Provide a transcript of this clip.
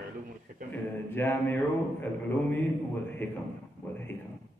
Jami'u al-Ulumi wal-Hikam.